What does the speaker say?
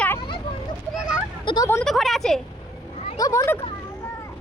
তো তোর বন্ধু তো ঘরে আছে, তোর বন্ধু।